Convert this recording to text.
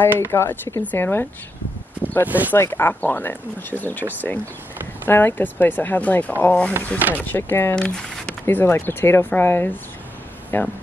I got a chicken sandwich, but there's apple on it, which is interesting. And I like this place. It had all 100% chicken. These are potato fries. Yeah.